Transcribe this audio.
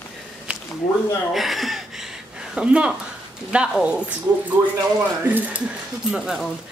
Going now. I'm not that old. Going now. I'm not that old.